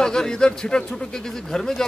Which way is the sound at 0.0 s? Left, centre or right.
Centre.